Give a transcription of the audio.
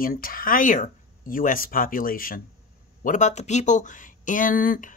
Entire U.S. population. What about the people in